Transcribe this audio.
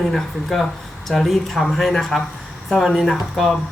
นะครับฟิล์มก็จะรีบทำให้นะครับสำหรับวันนี้นะครับก็